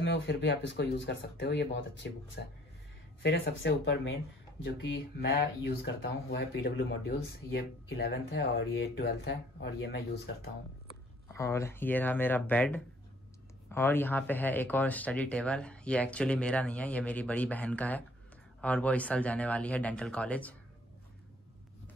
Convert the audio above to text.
में हो फिर भी आप इसको यूज़ कर सकते हो, ये बहुत अच्छी बुक्स है। फिर है सबसे ऊपर मेन जो कि मैं यूज़ करता हूँ वो है PW modules. ये 11th है और ये 12th है और ये मैं यूज़ करता हूँ। और ये रहा मेरा बेड और यहाँ पे है एक और स्टडी टेबल। ये एक्चुअली मेरा नहीं है, ये मेरी बड़ी बहन का है और वो इस साल जाने वाली है डेंटल कॉलेज।